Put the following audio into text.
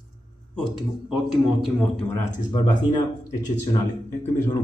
Ottimo, ottimo, ottimo, ottimo, ragazzi, sbarbatina eccezionale. E qui mi sono